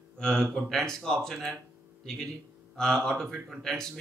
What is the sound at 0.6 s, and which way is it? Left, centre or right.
Speech, centre.